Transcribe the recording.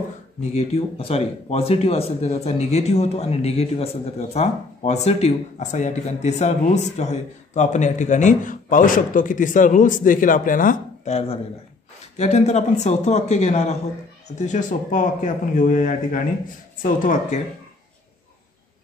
Negative, sorry, positive असेल तर त्याचा निगेटिव्ह होतो आणि निगेटिव्ह असेल तर त्याचा पॉझिटिव्ह. असा या ठिकाणी तिसरा रूल्स जो आहे तो आपण या ठिकाणी पाहू शकतो की तिसरा रूल्स देखील आपल्याला तयार झालेला आहे. त्यानंतर आपण चौथं वाक्य घेणार आहोत. अतिशय सोपं वाक्य आपण घेऊया या ठिकाणी. चौथं वाक्य.